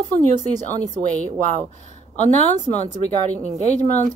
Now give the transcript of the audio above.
News is on its way. Wow. Announcements regarding engagement,